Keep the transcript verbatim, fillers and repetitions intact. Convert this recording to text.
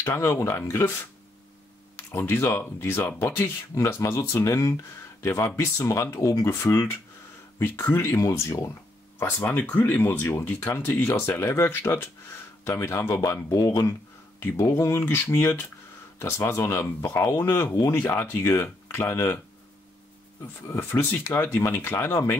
Stange und einem Griff. Und dieser, dieser Bottich, um das mal so zu nennen, der war bis zum Rand oben gefüllt mit Kühlemulsion. Was war eine Kühlemulsion? Die kannte ich aus der Lehrwerkstatt. Damit haben wir beim Bohren die Bohrungen geschmiert. Das war so eine braune, honigartige kleine Flüssigkeit, die man in kleiner Menge